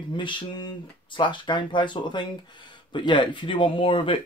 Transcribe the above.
mission slash gameplay sort of thing. But yeah, if you do want more of it,